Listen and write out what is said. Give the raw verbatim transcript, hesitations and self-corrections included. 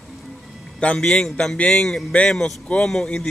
También, también vemos cómo